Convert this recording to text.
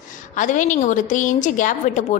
அதுவே நீங்கள் ஒரு 3 இன்ச்சு கேப் விட்டு போட்டு.